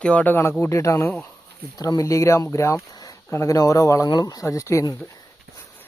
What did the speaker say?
കൃത്യമായിട്ട് കണക്ക് കൂട്ടിയിട്ടാണ് ഇത്ര മില്ലിഗ്രാം ഗ്രാം കണക്കിന് ഓരോ വളങ്ങളും സജസ്റ്റ് ചെയ്യുന്നത്.